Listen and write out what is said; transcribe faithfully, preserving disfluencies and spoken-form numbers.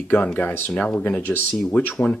Gun, guys. So now we're gonna just see which one.